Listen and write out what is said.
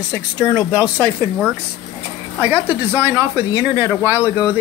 This external bell siphon works. I got the design off of the internet a while ago.